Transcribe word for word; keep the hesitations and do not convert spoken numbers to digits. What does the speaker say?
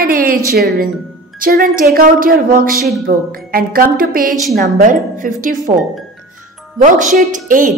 Dear children, children, take out your worksheet book and come to page number fifty-four. Worksheet eight.